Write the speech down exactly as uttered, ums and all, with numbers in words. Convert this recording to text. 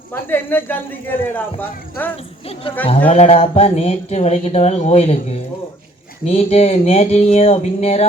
வந்து என்ன சந்திக்கலையடாப்பா? அவளடாப்பா, நேற்று வலிக்கிட்டவள் கோயிலுக்கு. நீட்டு நேற்று நீ ஏதோ பின்னேரம்.